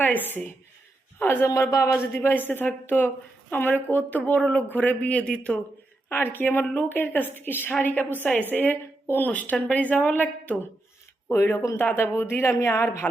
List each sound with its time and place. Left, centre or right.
0.0 s a woman's voice: left
1.5 s speech: left
2.3 s a woman's voice: left; by 5.5 s centre
6.3 s a woman's voice: left
11.3 s speech: left
11.8 s speech: left